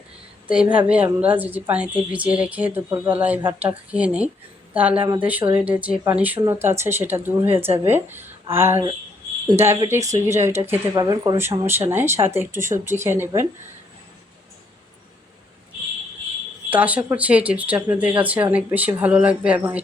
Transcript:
তো এইভাবে আমরা যদি পানিতে ভিজিয়ে রেখে দুপুরবেলা এই ভাতটা খেয়ে নিই, তাহলে আমাদের শরীরে যে পানি শূন্যতা আছে সেটা দূর হয়ে যাবে। আর ডায়াবেটিক্স রোগীরা এটা খেতে পারবেন, কোনো সমস্যা নাই। সাথে একটু সবজি খেয়ে নেবেন। তো আশা করছি এই টিপসটা আপনাদের কাছে অনেক বেশি ভালো লাগবে এবং।